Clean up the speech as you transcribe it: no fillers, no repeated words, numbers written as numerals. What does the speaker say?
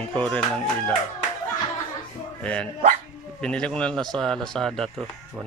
Rin ng ilaw. Ayan. Binili ko na lang sa Lazada to.